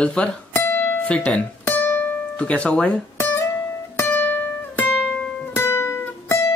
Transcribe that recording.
पर फिर 10, तो कैसा हुआ ये?